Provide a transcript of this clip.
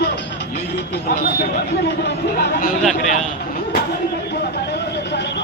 ये यूट्यूब।